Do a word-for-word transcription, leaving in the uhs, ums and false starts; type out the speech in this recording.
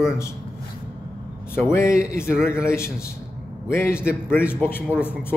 Burns. So where is the regulations? Where is the British Boxing Board of Control?